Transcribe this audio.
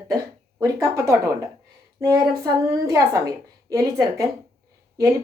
ഒരു കപ്പത്തോട്ടമുണ്ട്. നേരം സന്ധ്യാസമയം. എലിച്ചെറുക്കൻ എലി.